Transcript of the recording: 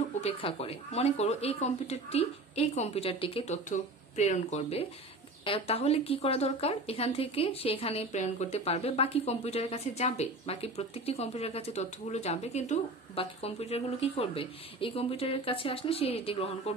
উপেক্ষা করে। মনে করো এই কম্পিউটারটি এই কম্পিউটারটিকে তথ্য প্রেরণ করবে, তাহলে কি করা দরকার? এখান থেকে সে এখানে প্রেরণ করতে পারবে, বাকি কম্পিউটারের কাছে যাবে, বাকি প্রত্যেকটি কম্পিউটারের কাছে তথ্যগুলো যাবে, কিন্তু বাকি কম্পিউটারগুলো কি করবে? এই কম্পিউটারের কাছে আসলে সে এটি গ্রহণ করবে।